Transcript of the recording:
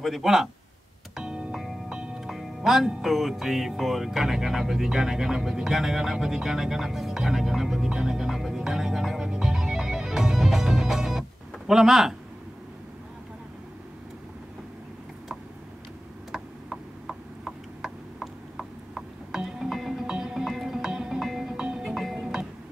போலாம். 1 2 3 4. கன கணபதி கன கணபதி கன கணபதி கன கண கன கணபதி கன கணபதி கன கணபதி. போலாமா?